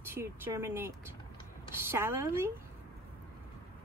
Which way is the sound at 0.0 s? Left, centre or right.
Centre.